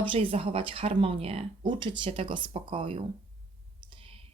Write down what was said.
Dobrze jest zachować harmonię, uczyć się tego spokoju.